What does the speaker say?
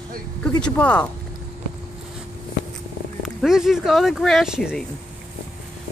Go get your ball. Look at she's got all the grass she's eating.